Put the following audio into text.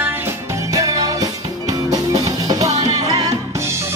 Girls wanna have.